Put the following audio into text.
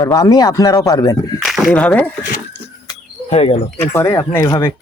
পারবো আমি, আপনারাও পারবেন। এইভাবে হয়ে গেল। এরপরে আপনি এইভাবে।